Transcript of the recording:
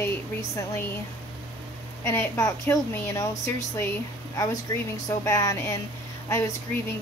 Recently, and it about killed me, you know, seriously. I was grieving so bad, and I was grieving.